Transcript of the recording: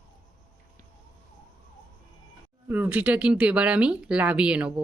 রুটিটা কিন্তু এবার আমি লাবিয়ে নেব।